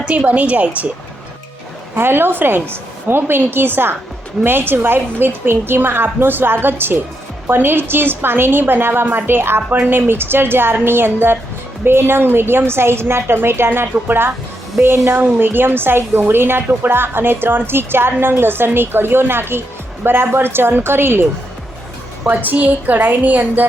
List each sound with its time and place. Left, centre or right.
0.1 s a woman's voice: right
2.0 s a woman's voice: right
9.6 s a woman's voice: right
9.9 s a woman's voice: right
22.3 s a woman's voice: right